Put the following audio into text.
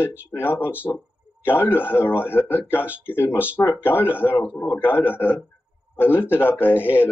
to me, I said, go to her, I heard, go, in my spirit, go to her. I thought, oh, go to her. I lifted up her head.